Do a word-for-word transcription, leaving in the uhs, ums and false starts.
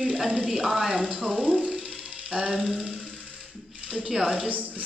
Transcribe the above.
Under the eye, I'm told. Um, but yeah, just.